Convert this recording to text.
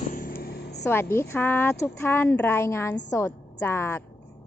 สวัสดีค่ะทุกท่านรายงานสดจาก